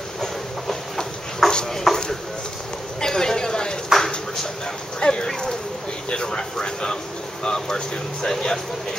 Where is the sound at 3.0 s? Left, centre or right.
Left.